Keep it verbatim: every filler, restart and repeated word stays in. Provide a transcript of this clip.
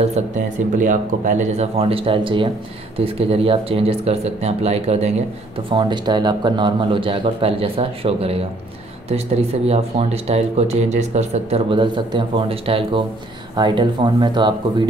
सकते हैं। सिंपली आपको पहले जैसा फ़ॉन्ट स्टाइल चाहिए तो इसके ज़रिए आप चेंजेस कर सकते हैं, अप्लाई कर देंगे तो फ़ॉन्ट स्टाइल आपका नॉर्मल हो जाएगा और पहले जैसा शो करेगा। तो इस तरीके से भी आप फ़ॉन्ट स्टाइल को चेंजेस कर सकते हैं और बदल सकते हैं फ़ॉन्ट स्टाइल को आईटेल फ़ोन में। तो आपको वीडियो।